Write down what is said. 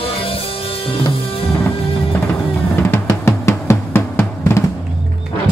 (no speech)